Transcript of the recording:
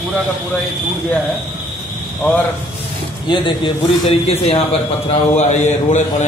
पूरा का पूरा ये टूट गया है और ये देखिए बुरी तरीके से यहाँ पर पथराव हुआ है, ये रोड़े पड़े।